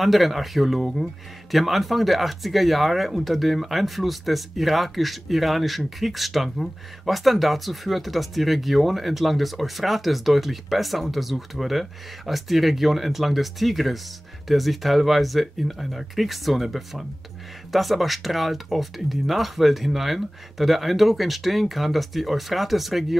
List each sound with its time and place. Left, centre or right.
0.0 s speech: centre